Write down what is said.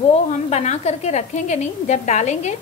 वो हम बना करके रखेंगे नहीं, जब डालेंगे।